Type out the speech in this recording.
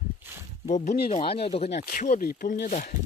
뭐 무늬종 아니어도 그냥 키워도 이쁩니다.